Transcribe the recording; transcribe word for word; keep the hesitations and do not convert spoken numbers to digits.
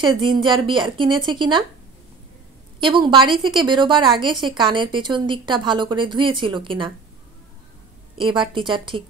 সে ginger বিয়ার কিনেছে কিনা এবং বাড়ি থেকে বেরোবার আগে সে কানের পেছন দিকটা ভালো করে ধুয়েছিল কিনা। এবার টিচার ঠিক।